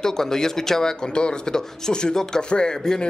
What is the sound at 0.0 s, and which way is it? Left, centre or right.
Speech, centre.